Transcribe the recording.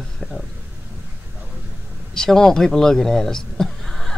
She don't want people looking at us.